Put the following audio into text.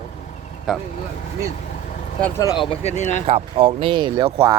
ครับ นี่ถ้าเราออกมาเส้นนี้นะ ครับออกนี่เลี้ยวขวา